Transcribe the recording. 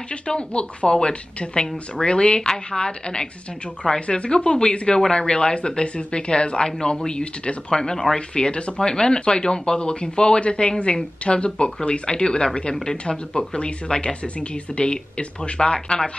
I just don't look forward to things really. I had an existential crisis a couple of weeks ago when I realized that this is because I'm normally used to disappointment, or I fear disappointment, so I don't bother looking forward to things. In terms of book release, I do it with everything, but in terms of book releases, I guess it's in case the date is pushed back, and I've